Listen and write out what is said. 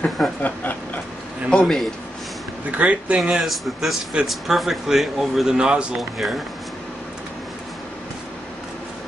And homemade. The great thing is that this fits perfectly over the nozzle here.